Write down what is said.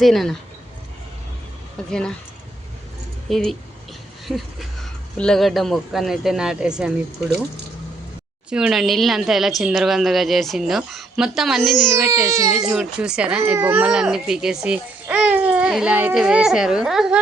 తిననా ఓకేనా? ఇది ఉల్లగడ్డ మొక్కనైతే నాటేసాము ఇప్పుడు. చూడండి ఇల్లు అంతా ఎలా చిందరవందరగా చేసిందో, మొత్తం అన్నీ నిలబెట్టేసింది. చూసారా, ఈ బొమ్మలన్నీ పీకేసి ఇలా అయితే వేశారు.